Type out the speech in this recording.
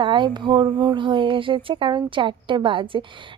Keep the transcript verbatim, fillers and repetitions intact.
প্রায় ভোর ভোর হয়ে এসেছে, কারণ চারটে বাজে।